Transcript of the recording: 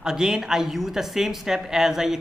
Again, I use the same step as I